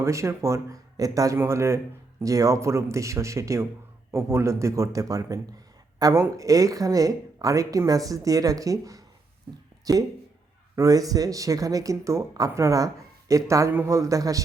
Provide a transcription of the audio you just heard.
প্রবেশের পর এই তাজমহলের যে অপরূপ দৃশ্য সেটিও উপলব্ধি করতে পারবেন। এবং এইখানে আরেকটি মেসেজ দিয়ে রাখি যে রয়েছে, সেখানে কিন্তু আপনারা এই তাজমহল দেখা।